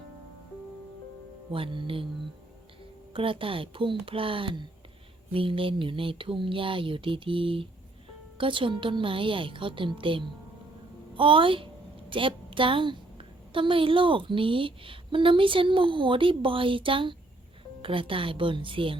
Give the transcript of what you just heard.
วันหนึ่ง กระต่ายพุ่งพล่าน วิ่งเล่นอยู่ในทุ่งหญ้าอยู่ดีๆ ก็ชนต้นไม้ใหญ่เข้าเต็มๆ โอ๊ย เจ็บจัง ทำไมโลกนี้มันทำให้ฉันโมโหได้บ่อยจัง กระต่ายบ่นเสียง